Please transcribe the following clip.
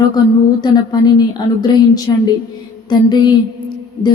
మరొక నూతన పనిని అనుగ్రహించండి తండ్రి.